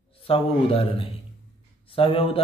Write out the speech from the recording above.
सहावं उदाहरण आहे. सहाव्या उदाहरण.